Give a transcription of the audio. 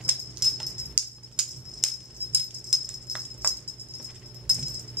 (no speech)